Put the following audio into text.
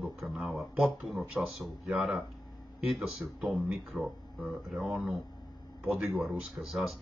Kanala, potpuno Časovog Jara i da se u tom mikroreonu podigla ruska zastava.